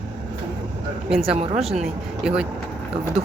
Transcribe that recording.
Він заморожений, його в